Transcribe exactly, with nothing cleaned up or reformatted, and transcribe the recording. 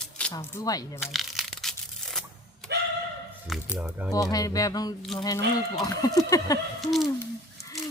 อ้าวคือไหวใช่ไหม สีหลอกเอา บอกให้แบบน้องให้น้องนึกบอก